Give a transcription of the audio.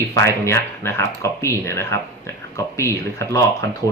ไฟล์ตรงเนี้ยนะครับ copy เนี่ยนะครับ copy หรือคัดลอก Ctrl